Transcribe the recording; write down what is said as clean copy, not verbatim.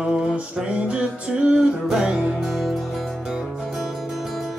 No stranger to the rain.